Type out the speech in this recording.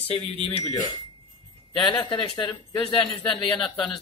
Sevildiğimi biliyorum. Değerli arkadaşlarım, gözlerinizden ve yanaklarınızdan